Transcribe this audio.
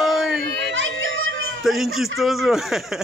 Está bien chistoso.